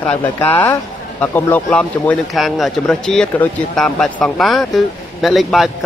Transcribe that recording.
ក្រៅផ្លូវការ បាទ កុំលោកឡំជាមួយនឹងខាងជម្រើសជាតិ ក៏ដូចជាតាមបែបស្តង់ដា គឺអ្នកលេងបែប